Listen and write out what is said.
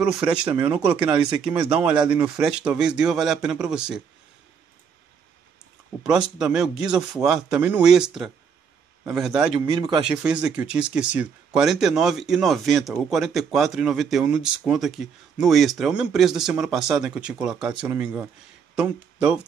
Pelo frete também. Eu não coloquei na lista aqui, mas dá uma olhada aí no frete, talvez deva valer a pena para você. O próximo também é o Gears of War, também no Extra. Na verdade, o mínimo que eu achei foi esse daqui, eu tinha esquecido. R$ 49,90 ou R$ 44,91 no desconto aqui no Extra. É o mesmo preço da semana passada, né, que eu tinha colocado, se eu não me engano. Então,